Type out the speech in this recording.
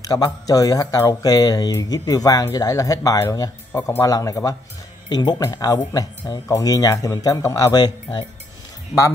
Các bác chơi hát karaoke thì ghít đi vang chứ đẩy là hết bài luôn nha. Có cổng ba lần này các bác, input này, output này. Đấy, còn nghe nhạc thì mình kém cổng AV. Đấy.